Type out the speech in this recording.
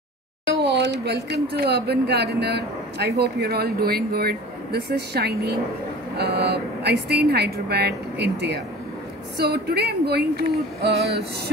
Hello all, welcome to Urban Gardener. I hope you're all doing good. This is Shyni. I stay in Hyderabad, India. So today I'm going to show